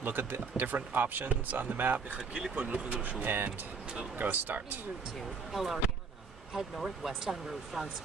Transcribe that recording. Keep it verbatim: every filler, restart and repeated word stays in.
Look at the different options on the map and go start. Route two, El Ariana. Head northwest on Rue Francois.